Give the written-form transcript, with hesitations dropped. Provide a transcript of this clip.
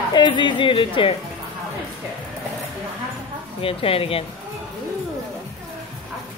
It was easier to tear. I'm gonna try it again.